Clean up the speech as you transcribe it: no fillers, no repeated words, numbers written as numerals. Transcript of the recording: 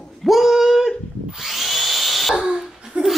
What?